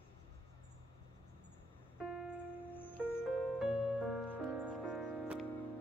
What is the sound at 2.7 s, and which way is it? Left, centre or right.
Music, centre.